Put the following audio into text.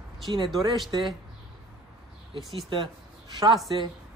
Cine dorește, există 6.